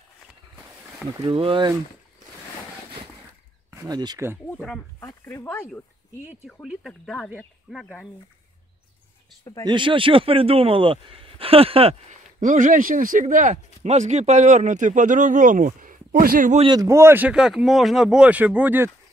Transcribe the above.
Накрываем. Надежка. Утром открывают и этих улиток давят ногами. Чтобы они... Еще чего придумала. Ну, женщины всегда мозги повернуты по-другому. Пусть их будет больше, как можно больше будет.